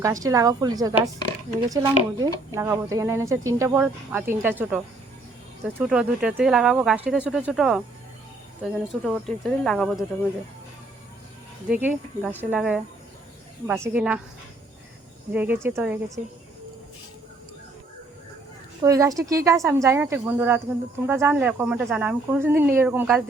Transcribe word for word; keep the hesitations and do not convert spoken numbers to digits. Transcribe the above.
গাছটি লাগাবো, ফুল যে গাছ রেখেছিলাম ওটি লাগাবো। তো এখানে এনেছে তিনটা বড় আর তিনটা ছোটো। তো ছোটো দুটোতেই লাগাবো, গাছটি তো ছোটো ছোটো, তো ওই জন্য ছোটোটিতে লাগাবো দুটোর মধ্যে। দেখি গাছটি লাগায় বাঁচে কি না। রেখেছি তো রেখেছি। তো ওই গাছটি কী গাছ আমি জানি না ঠিক বন্ধুরা, কিন্তু তোমরা জানলে কমেন্টে জানো। আমি কোনোদিন এরকম গাছ।